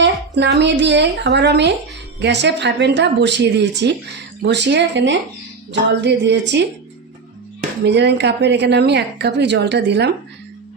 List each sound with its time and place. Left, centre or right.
0.0 s a woman's voice: right
7.9 s a woman's voice: right